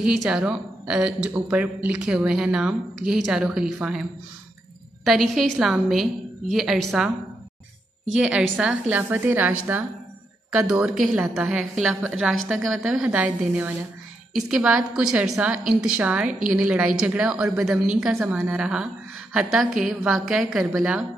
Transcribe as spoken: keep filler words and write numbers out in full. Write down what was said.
यही चारों जो ऊपर लिखे हुए हैं नाम, यही चारों खलीफा हैं। तारीख़ इस्लाम में ये अरसा ये अरसा खिलाफत राशिदा का दौर कहलाता है। खिलाफत राशिदा का मतलब है हदायत देने वाला। इसके बाद कुछ अरसा इंतशार यानी लड़ाई झगड़ा और बदअमनी का ज़माना रहा, हत्ता कि वाक़या करबला।